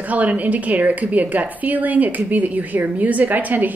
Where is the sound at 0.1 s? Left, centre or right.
Right.